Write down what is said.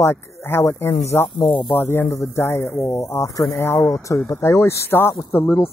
Like how it ends up more by the end of the day or after an hour or two, but they always start with the little